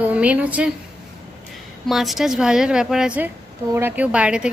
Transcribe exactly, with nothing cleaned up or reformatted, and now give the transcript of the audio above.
তো মেন হচ্ছে মাছ টাছ ভাজার ব্যাপার আছে, তো ওরা কেউ বাইরে থেকে।